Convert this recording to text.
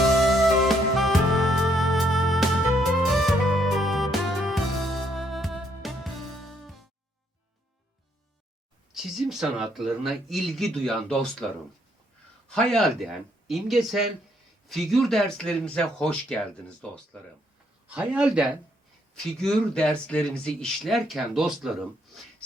Çizim sanatlarına ilgi duyan dostlarım, hayalden imgesel figür derslerimize hoş geldiniz dostlarım. Hayalden figür derslerimizi işlerken dostlarım,